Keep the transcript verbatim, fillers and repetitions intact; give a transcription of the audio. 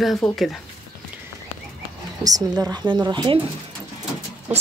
فوق كده. بسم الله الرحمن الرحيم.